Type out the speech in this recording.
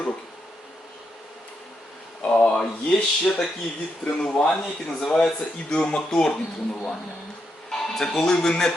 Років. Є ще такий вид тренування, який називається ідеомоторні тренування. Це коли ви не